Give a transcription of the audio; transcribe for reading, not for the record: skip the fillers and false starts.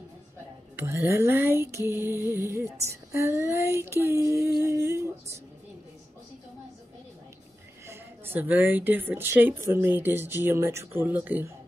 But I like it. I like it. It's a very different shape for me, this geometrical looking.